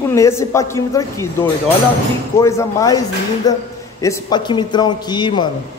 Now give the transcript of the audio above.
Nesse paquímetro aqui, doido. Olha que coisa mais linda esse paquimetrão aqui, mano.